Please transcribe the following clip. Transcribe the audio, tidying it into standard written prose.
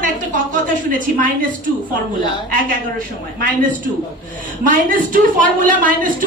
একটা কথা শুনেছি, -2 ফর্মুলা, 1/11-র সময় -2, -2 ফর্মুলা, -2।